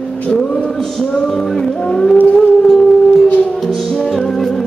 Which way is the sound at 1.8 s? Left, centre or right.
Left.